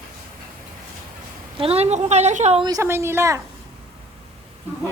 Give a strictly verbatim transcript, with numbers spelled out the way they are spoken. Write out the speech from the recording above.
Tanungin mo kung kailan siya uuwi sa Maynila.